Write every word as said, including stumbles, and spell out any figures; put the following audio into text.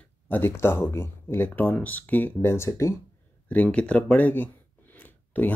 अधिकता होगी, इलेक्ट्रॉन्स की डेंसिटी रिंग की तरफ बढ़ेगी। तो यहाँ।